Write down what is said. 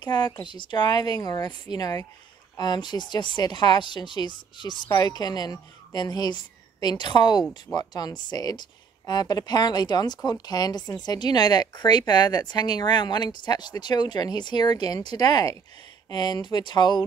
Because she's driving, or if, you know, she's just said hush and she's spoken and then he's been told what Don said. But apparently Don's called Candice and said, you know, that creeper that's hanging around wanting to touch the children, he's here again today. And we're told